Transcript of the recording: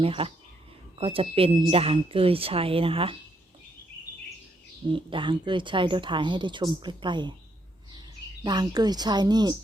ไหมคะ ก็จะเป็นด่างเกยชัยนะคะ นี่ด่างเกยชัยเดี๋ยวถ่ายให้ได้ชมใกล้ๆด่างเกยชัยนี่